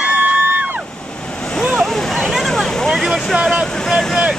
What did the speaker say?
Another one. I want to give a shout out to Ray Ray.